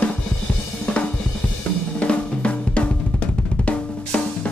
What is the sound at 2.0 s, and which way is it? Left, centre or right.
Drum, left.